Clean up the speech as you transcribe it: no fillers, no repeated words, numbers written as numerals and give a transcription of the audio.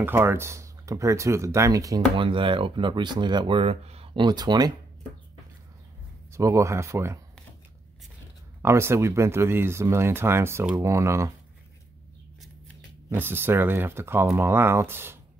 Cards compared to the Diamond King ones that I opened up recently that were only 20. So we'll go halfway. Obviously, we've been through these a million times, so we won't necessarily have to call them all out.